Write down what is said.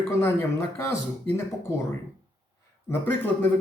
Невиконанням наказу і непокорою. Наприклад,